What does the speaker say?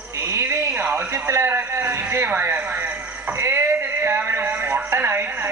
TV ആവശ്യത്തിലേറെ പരിചയമായാൽ ഏത് ക്യാമനും പൊട്ടനായി.